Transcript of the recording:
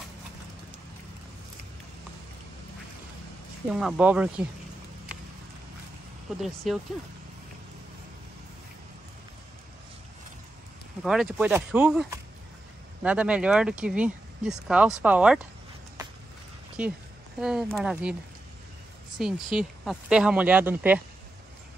Tem uma abóbora aqui. Apodreceu aqui, ó. Agora, depois da chuva, nada melhor do que vir descalço pra horta. Que é maravilha. Sentir a terra molhada no pé.